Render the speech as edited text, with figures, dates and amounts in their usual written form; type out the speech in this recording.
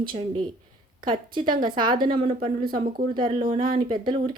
ఖచ్చితంగా సాధనమున పనులు సమకూరు ధరలోనా అని పెద్దలు ఊరికి.